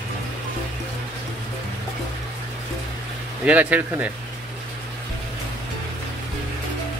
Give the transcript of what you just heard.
얘가 제일 크네.